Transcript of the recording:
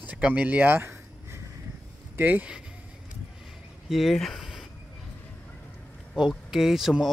Sa Camellia. Okay. Here. Okay, so.